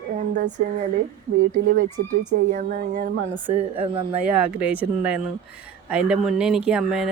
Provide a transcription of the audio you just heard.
എന്താ വെച്ച് കഴിഞ്ഞാൽ വീട്ടിൽ വെച്ചിട്ട് ചെയ്യാമെന്ന് ഞാൻ മനസ്സ് നന്നായി ആഗ്രഹിച്ചിട്ടുണ്ടായിരുന്നു. അതിന്റെ മുന്നേ എനിക്ക് അമ്മേനെ.